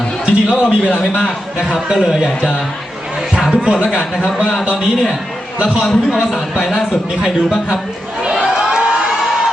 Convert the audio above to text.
จริงๆแล้วเรามีเวลาไม่มากนะครับ ก็เลยอยากจะ ถามทุกคนแล้วกันนะครับ ว่าตอนนี้เนี่ยละครที่เพิ่งอวสานไปล่าสุดมีใครดูบ้างครับ?